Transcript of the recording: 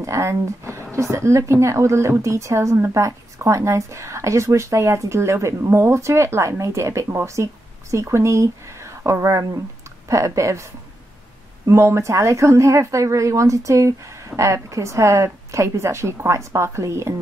And just looking at all the little details on the back, it's quite nice. I just wish they added a little bit more to it, like made it a bit more sequiny, or put a bit of more metallic on there if they really wanted to, because her cape is actually quite sparkly in